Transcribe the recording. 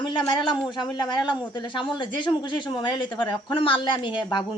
শামিল্লা মেরালামু, শামিল্লা মেরালামু, তাহলে সামলে যে সময় খুশি সেই সময় মেরে লইতে পারে। ওখানে মারলে আমি হে বাবু।